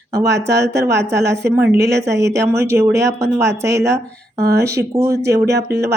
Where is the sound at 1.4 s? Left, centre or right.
Centre.